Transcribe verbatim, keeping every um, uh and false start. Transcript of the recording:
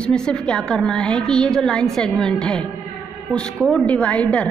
इसमें सिर्फ क्या करना है कि ये जो लाइन सेगमेंट है उसको डिवाइडर।